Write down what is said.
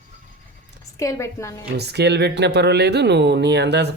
Scale పెట్టినాను. నువ్వు scale పెట్టినా పర్వాలేదు, నువ్వు నీ అందాజ.